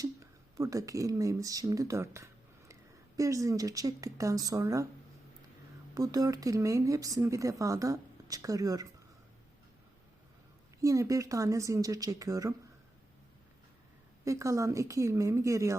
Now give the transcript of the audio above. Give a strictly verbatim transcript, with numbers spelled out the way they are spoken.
Buradaki ilmeğimiz şimdi dört. Bir zincir çektikten sonra bu dört ilmeğin hepsini bir defada çıkarıyorum. Yine bir tane zincir çekiyorum ve kalan iki ilmeğimi geriye